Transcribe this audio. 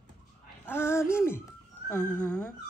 Ah, Mimi.